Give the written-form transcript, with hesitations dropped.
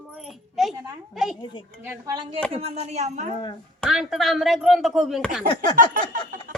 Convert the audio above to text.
గడ్డ పళంగా వేసేమందని అమ్మ. అంటది అమ్మ దగ్గర ఉంది కొవ్వు ఇంకా.